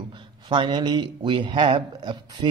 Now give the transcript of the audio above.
Finally, we have a